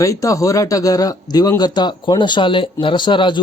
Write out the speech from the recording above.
ರೈತ ಹೋರಾಟಗಾರ ದಿವಂಗತ ಕೋಣಶಾಲೆ ನರಸರಾಜು.